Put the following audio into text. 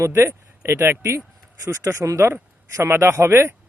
মধ্যে এটা একটি সুষ্ঠু সুন্দর সমাধান হবে।